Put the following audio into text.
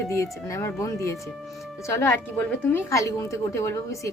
দিয়েছে, মানে আমার বোন দিয়েছে। তো চলো আর কি বলবে তুমি, খালি ঘুম থেকে উঠে বলবে।